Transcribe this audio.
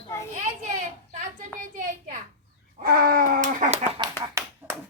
এই যে তার জন্য এই যে এইটা।